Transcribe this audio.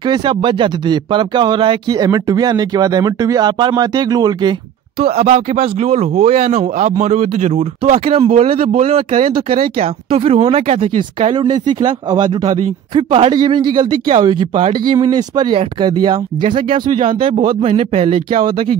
की वजह से आप बच जाते थे। पर अब क्या हो रहा है कि M2B आने के बाद M2B are पार मारती है ग्लूवॉल के, तो अब आपके पास ग्लूवॉल हो या ना हो आप मरोगे तो जरूर। तो आखिर हम बोलने तो बोलने और करें तो करें क्या? तो फिर होना क्या था कि स्काईलॉर्ड ने इसके खिलाफ आवाज उठा दी। फिर पहाड़ी गेमिंग की गलती क्या हुई कि पहाड़ी गेमिंग ने इस पर रिएक्ट कर दिया। जैसा कि आप सभी जानते हैं, बहुत महीने पहले क्या होता कि